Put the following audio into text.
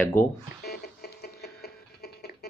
Ago.